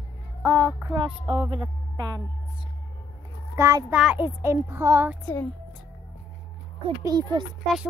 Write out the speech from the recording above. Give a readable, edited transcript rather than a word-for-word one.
Or cross over the fence. Guys, that is important. Could be for special.